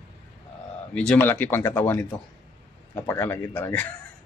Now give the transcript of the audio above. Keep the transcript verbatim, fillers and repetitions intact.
Uh, medyo malaki pang katawan nito. Napakalaki talaga.